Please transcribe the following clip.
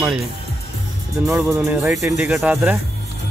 ಮಾಡಿದ್ದೀನಿ. ಇದು ನೋಡ್ಬೋದು ನೀವು, ರೈಟ್ ಇಂಡಿಕೇಟರ್ ಆದರೆ.